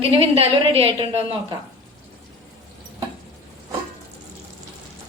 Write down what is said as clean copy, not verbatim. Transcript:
ഇനി വിന്താലു റെഡി ആയിട്ടുണ്ടോ എന്ന് നോക്കാം.